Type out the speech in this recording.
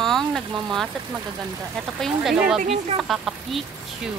Ang nagmamas at magaganda. Ito pa yung dalawa, busy sa kakapicture.